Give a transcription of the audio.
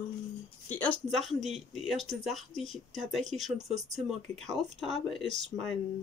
Die erste Sache, die ich tatsächlich schon fürs Zimmer gekauft habe, ist mein